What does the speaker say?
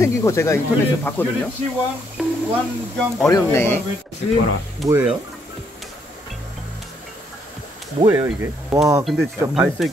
생긴 거 제가 인터넷에서 봤거든요. 어렵네. 뭐예요? 뭐예요 이게? 와, 근데 진짜 발색.